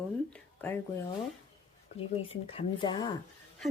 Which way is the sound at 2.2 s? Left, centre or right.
Centre.